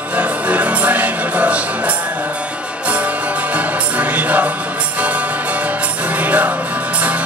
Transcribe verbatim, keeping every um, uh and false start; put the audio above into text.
Left little wing across the land. Freedom, freedom.